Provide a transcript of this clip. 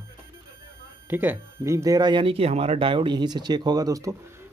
ठीक है, बीप दे रहा है यानी कि हमारा डायोड यहीं से चेक होगा दोस्तों।